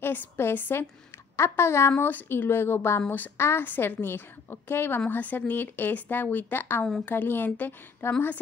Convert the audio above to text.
Espese. Apagamos y luego vamos a cernir, ¿ok? Vamos a cernir esta agüita aún caliente. La vamos a